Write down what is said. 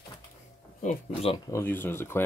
Oh, it was on. I was using it as a clamp.